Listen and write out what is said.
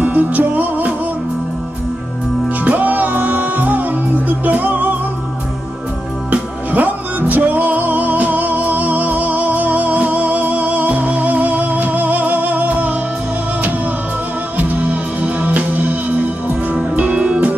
The dawn comes the dawn, come the dawn.